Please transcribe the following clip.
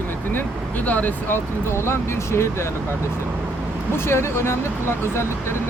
Hükümeti'nin idaresi altında olan bir şehir değerli kardeşlerim. Bu şehri önemli kılan özelliklerinden